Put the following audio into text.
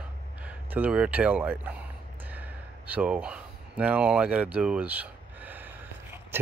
to the rear tail light. So now all I got to do is